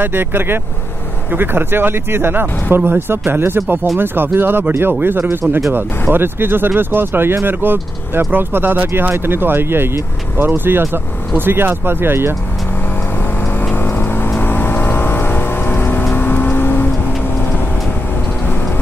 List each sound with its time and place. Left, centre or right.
0.0 s speech: right
14.4 s vehicle: left